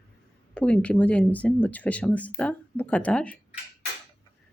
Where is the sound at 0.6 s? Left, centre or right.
Centre.